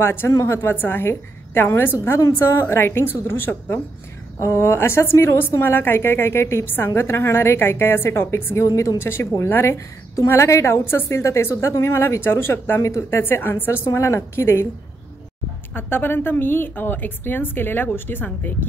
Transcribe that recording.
वाचन महत्त्वाचं आहे, त्यामुळे सुद्धा तुमचं रायटिंग सुधरू शकतं. अशाच मी रोज तुम्हाला काय काय काय काय टिप्स सांगत राहणार आहे, काय काय असे टॉपिक्स घेऊन मी तुमच्याशी बोलणार आहे. तुम्हाला काही डाऊट्स असतील तर ते सुद्धा तुम्ही मला विचारू शकता, मी त्याचे आन्सर्स तुम्हाला नक्की देईल. आत्तापर्यंत मी एक्सपिरियन्स केलेल्या गोष्टी सांगते की.